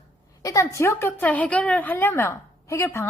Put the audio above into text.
일단 지역 격차 해결을 하려면 해결 방안.